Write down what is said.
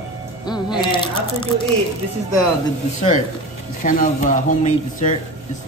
And after you eat, this is the dessert. It's kind of a homemade dessert. It's